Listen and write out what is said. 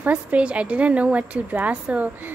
First page I didn't know what to draw, so